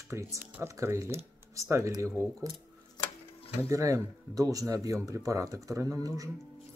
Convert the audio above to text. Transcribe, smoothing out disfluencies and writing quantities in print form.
Шприц открыли, вставили иголку, набираем должный объем препарата, который нам нужен.